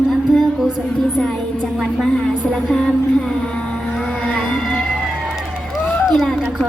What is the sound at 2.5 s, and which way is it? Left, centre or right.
Speech, centre.